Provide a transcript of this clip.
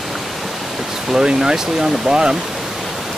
It's floating nicely on the bottom.